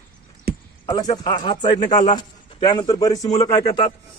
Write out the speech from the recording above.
लक्षात? हा हात साईडने काढला. त्यानंतर बरीचशी मुलं काय करतात?